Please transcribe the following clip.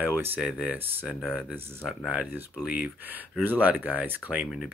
I always say this, and this is something I just believe. There's a lot of guys claiming to